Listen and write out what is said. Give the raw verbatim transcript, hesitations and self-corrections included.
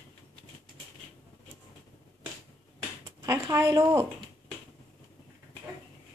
ค่อยๆลูก